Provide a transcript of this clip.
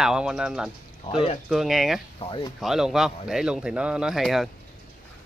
Không anh Lành? Cưa ngang á. Khỏi luôn phải không? Để luôn thì nó hay hơn.